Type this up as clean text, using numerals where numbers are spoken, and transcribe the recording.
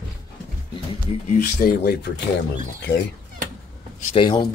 You stay away for Cameron, okay? Stay home.